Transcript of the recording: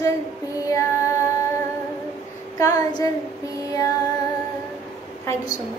Piya, Kajal Piya. Thank you so much.